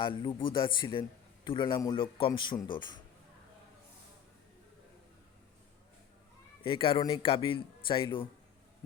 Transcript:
আর লুবুদা ছিলেন তুলনামূলক কম সুন্দর। এ কারণেই কাবিল চাইল।